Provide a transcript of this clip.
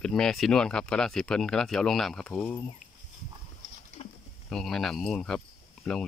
เป็นแม่สีนวลครับ เพิ่นกำลังสิเอาลงน้ำครับผม ลงแม่น้ำมูลครับ ลง